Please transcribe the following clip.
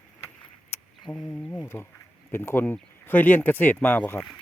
โอ้โหเป็นคนเคยเรียนเกษตรมาบ่ครับ?